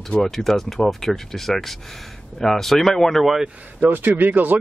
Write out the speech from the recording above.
To a 2012 QX56. So you might wonder why those two vehicles look